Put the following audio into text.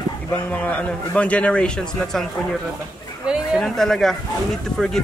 Ibang mga ano, ibang generations na Sun Conure na to. Ganun talaga. You need to forgive.